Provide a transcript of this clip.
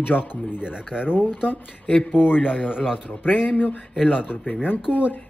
Giacomo della Carota, e poi l'altro premio, e l'altro premio ancora.